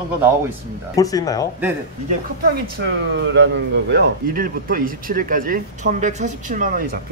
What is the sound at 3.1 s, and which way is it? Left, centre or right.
Speech, right.